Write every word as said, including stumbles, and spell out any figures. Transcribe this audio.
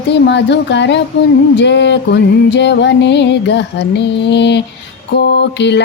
మధుకరపుంజే కుంజవనే గహనే కోకిల.